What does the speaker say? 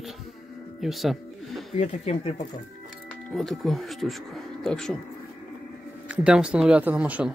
І все. Є таким кріпаком. Ось таку штучку. Так що йдемо встановляти на машину.